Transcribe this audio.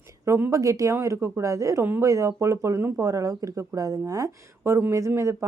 ரொம்ப கெட்டியாகவும் இருக்கக்கூடாது, ரொம்ப இதாக பொழு பொழுன்னு போகிற அளவுக்கு இருக்கக்கூடாதுங்க. ஒரு மெது மெதுப்பான.